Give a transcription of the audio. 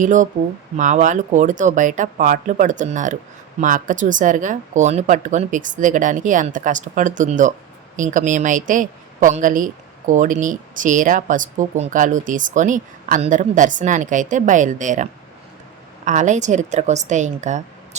ఈలోపు మా వాళ్ళు కోడితో బయట పాట్లు పడుతున్నారు. మా అక్క చూశారుగా కోడిని పట్టుకొని పిక్స్ దిగడానికి ఎంత కష్టపడుతుందో. ఇంకా మేమైతే పొంగలి, కోడిని, చీర, పసుపు కుంకాలు తీసుకొని అందరం దర్శనానికైతే బయలుదేరాం. ఆలయ చరిత్రకు వస్తే ఇంకా.